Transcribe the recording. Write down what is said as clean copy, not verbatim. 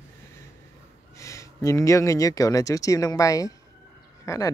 Nhìn nghiêng hình như kiểu là chú chim đang bay ấy. Khá là.